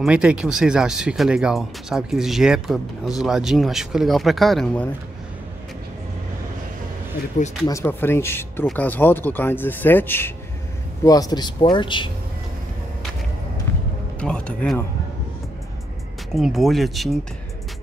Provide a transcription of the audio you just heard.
Comenta aí o que vocês acham, se fica legal. Sabe, aqueles de época, azuladinho, acho que fica legal pra caramba, né? Aí depois, mais pra frente, trocar as rodas, colocar uma 17 do Astra Sport. Ó, tá vendo? Com bolha, tinta.